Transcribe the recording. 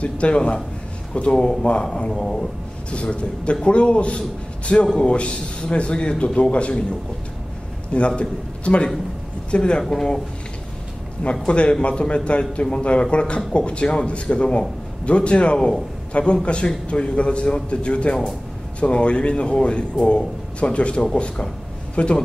といったようなことを、進めている。で、これを強く推し進めすぎると同化主義になってくる。つまり言ってみれば、この、ここでまとめたいという問題は、これは各国違うんですけども、どちらを多文化主義という形でもって重点をその移民の方を尊重して起こすか、それとも。